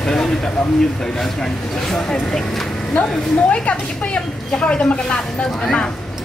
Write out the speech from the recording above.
តែខ្ញុំចាប់ដើមញៀនត្រីដែរឆ្ងាញ់ តិចនោះមួយកាត់ទៅជាពីរចំហើយតែមួយកន្លាត់នៅមួយកន្លាត់។